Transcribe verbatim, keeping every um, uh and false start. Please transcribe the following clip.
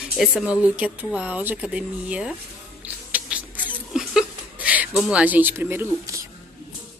Esse é meu look atual de academia. Vamos lá, gente, primeiro look.